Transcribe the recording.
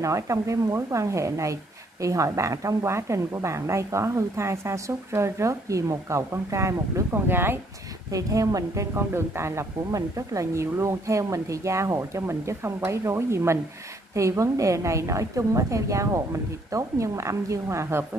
Nói trong cái mối quan hệ này thì hỏi bạn trong quá trình của bạn đây có hư thai, sa sút, rơi rớt gì một cậu con trai, một đứa con gái, thì theo mình trên con đường tài lộc của mình rất là nhiều luôn. Theo mình thì gia hộ cho mình chứ không quấy rối gì mình. Thì vấn đề này nói chung á, theo gia hộ mình thì tốt, nhưng mà âm dương hòa hợp với.